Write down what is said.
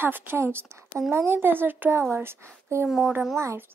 Have changed, and many desert dwellers live modern lives.